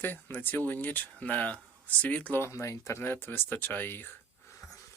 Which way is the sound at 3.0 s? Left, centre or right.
Left.